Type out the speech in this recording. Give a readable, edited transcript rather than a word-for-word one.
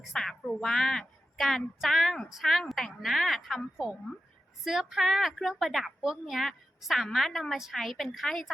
ษาครูว่า การจ้างช่างแต่งหน้าทำผม เสื้อผ้าเครื่องประดับพวกนี้สามารถนำมาใช้เป็นค่าใช้จ่าย